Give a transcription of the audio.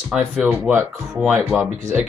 I feel work quite well because